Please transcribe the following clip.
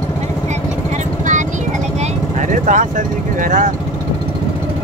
Sir जी घर में पानी हल गए। अरे तो हाँ सर जी के घरा।